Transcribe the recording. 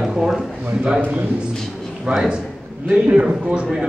Corn, black beans, right? Later, of course, we're